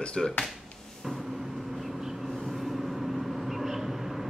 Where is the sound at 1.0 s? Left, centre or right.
Centre.